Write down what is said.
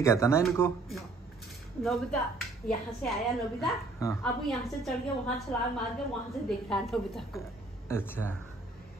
कहता ना इनको। नोबिता यहाँ से आया, नोबिता। हाँ। अब वो यहाँ से चढ़ के वहां छलांग मार के वहां से देख रहा है नोबिता को। अच्छा।